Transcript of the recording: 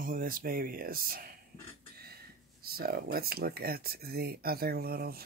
Who this baby is. So let's look at the other little.